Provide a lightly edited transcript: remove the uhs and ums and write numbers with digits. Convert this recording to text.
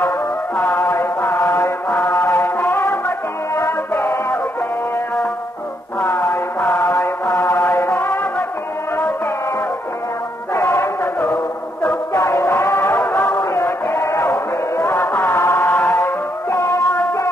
วพายพายพาย แล้วก็แจวแจวแจว พายพายพาย แล้วก็แจวแจวแจว แสนสนุกสุขใจแล้วล่องเรือแจวเรือพาย แจวแจ